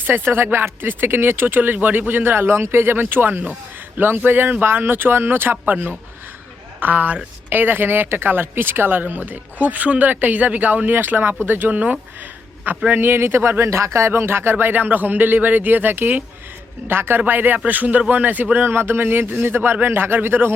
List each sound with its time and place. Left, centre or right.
0.0 s speech: right
6.7 s speech: right
12.9 s speech: right
14.6 s speech: right